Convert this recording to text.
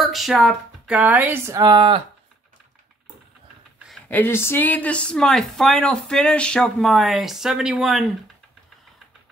Workshop, guys. As you see, this is my final finish of my 71.